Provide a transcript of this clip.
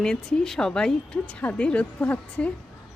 এনেছি, সবাই একটু ছাদে রোদ পোহাচ্ছে।